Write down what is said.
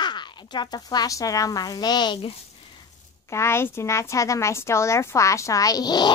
I dropped the flashlight on my leg. Guys, do not tell them I stole their flashlight.